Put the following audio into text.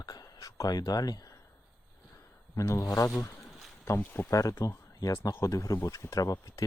Так, шукаю далі. Минулого разу там попереду я знаходив грибочки. Треба піти.